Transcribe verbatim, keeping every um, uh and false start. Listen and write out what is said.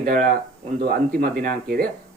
ಇದರ ಒಂದು ಅಂತಿಮ ದಿನಾಂಕ ಇದೆ.